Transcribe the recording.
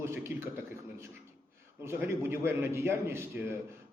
Кілька таких ланцюжків. Ну, взагалі будівельна діяльність.